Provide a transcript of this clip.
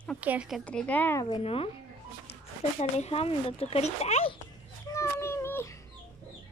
No quieres que te grabe, ¿no? Estás alejando tu carita. ¡Ay! No, Mimi.